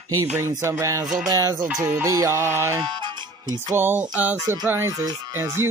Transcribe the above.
He brings some razzle-dazzle to the yard. He's full of surprises, as you